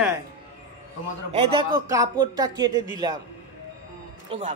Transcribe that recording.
এই দেখো কাপড়টা কেটে দিলাম। ও বাবা।